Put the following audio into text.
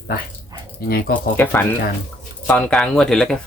ไป ยังไงก็ขอ แกฝัน อาจารย์ ตอนกลางงวดเห็นแล้วแก